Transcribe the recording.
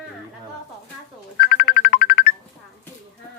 แล้วก็250 5เส้น1 2 3 4 5